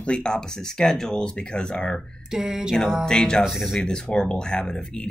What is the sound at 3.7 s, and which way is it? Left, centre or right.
Speech, centre.